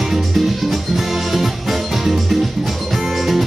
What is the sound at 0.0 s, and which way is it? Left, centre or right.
Music, centre.